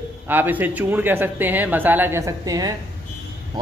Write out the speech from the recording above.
आप इसे चूर्ण कह सकते हैं, मसाला कह सकते हैं।